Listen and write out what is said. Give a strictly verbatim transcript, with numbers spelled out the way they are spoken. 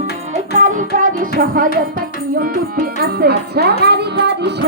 এই কারিগরি সহায়তা ইউএনডিপি আছে। আচ্ছা। কারিগরি।